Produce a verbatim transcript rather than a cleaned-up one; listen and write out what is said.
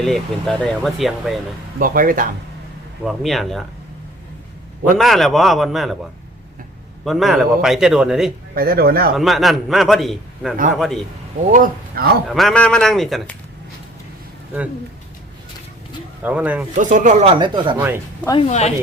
เลขเป็นตาได้เอามาเสียงไปนะ บอกไว้ไปตาม บอกเมียแล้ววันมาแล้วบ่วันมาแล้วบ่วันมาแล้วบ่ไปแต่โดนน่ะดิ ไปจะโดนแล้ว มันมานั่นมาพอดี นั่นมาพอดี โอ้เอา อ่ะมามามานั่งนี่จ้ะนะเออเอามานั่ง สดสดร้อนๆเลยตัวสั่น หน่อย โอ้ยเมื่อย พอดี